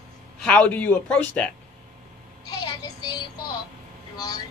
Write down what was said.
How do you approach that? Hey, I just seen you fall.